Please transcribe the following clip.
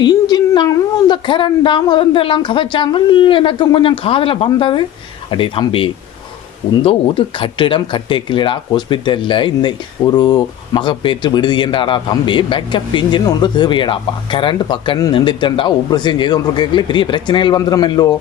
இன்ஜினாமும் இந்த கரண்டாம் அதெல்லாம் கதைச்சாங்க. எனக்கும் கொஞ்சம் காதில் வந்தது. அடே தம்பி, உந்த ஒரு கட்டிடம் கட்டேக்கலடா ஹாஸ்பிட்டலில் இந்த ஒரு மகப்பேற்று விடுதி என்றாடா தம்பி, பேக்கப் இன்ஜின் ஒன்று தேவையடாப்பா. கரண்ட் பக்கம் நின்றுட்டண்டா ஆப்ரேஷன் செய்து ஒன்று கேட்கல பெரிய பிரச்சனைகள் வந்துடும் இல்லோ.